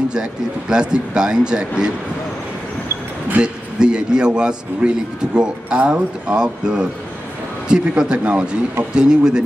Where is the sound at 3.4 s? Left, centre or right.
Centre.